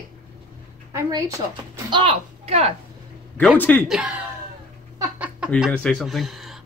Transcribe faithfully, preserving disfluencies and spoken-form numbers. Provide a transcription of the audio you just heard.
I'm Rachel. Oh, God. Goatee! Were you gonna say something?